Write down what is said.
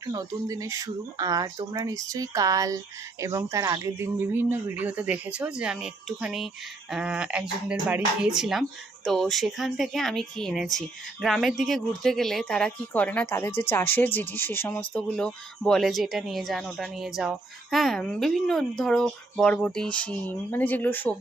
নতুন দিনের শুরু। আর তোমরা নিশ্চয়ই কাল এবং তার আগের দিন বিভিন্ন ভিডিওতে দেখেছো যে আমি একটুখানি একজনদের বাড়ি গিয়েছিলাম। তো সেখান থেকে আমি কি এনেছি। গ্রামের দিকে ঘুরতে গেলে তারা কি করে না, তাদের যে চাষের জিনিস সে সমস্তগুলো বলে যে এটা নিয়ে যান, ওটা নিয়ে যাও। হ্যাঁ, বিভিন্ন ধরো বরবটি, শিম, মানে যেগুলো সবজি।